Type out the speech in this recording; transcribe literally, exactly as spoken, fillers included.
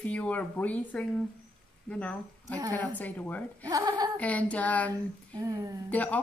You are breathing, you know, I cannot say the word. And um, the